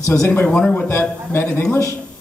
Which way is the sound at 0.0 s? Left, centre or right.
Left.